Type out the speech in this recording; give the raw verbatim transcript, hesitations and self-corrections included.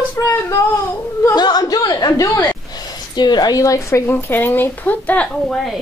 Friend, no, no. No, I'm doing it. I'm doing it. Dude, are you like freaking kidding me? Put that away.